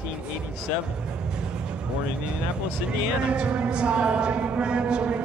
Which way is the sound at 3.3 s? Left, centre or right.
Right.